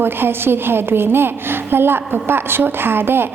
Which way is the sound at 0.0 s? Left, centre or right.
Right.